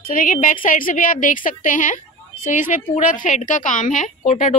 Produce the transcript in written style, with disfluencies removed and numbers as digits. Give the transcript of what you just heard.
तो देखिए back side से भी आप देख सकते हैं। सो इसमें पूरा थ्रेड का काम है, कोटा।